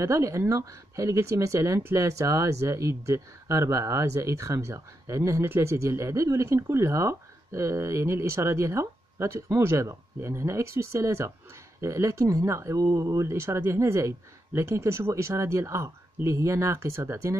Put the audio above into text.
لأن بحال قلتي مثلا 3 زائد 4 زائد 5، عندنا هنا 3 ديال الأعداد ولكن كلها يعني الإشارة ديالها موجبة، لأن هنا x أس 3، لكن هنا والإشارة ديال هنا زائد، لكن كنشوفوا إشارة ديال a اللي هي ناقصة تعطينا.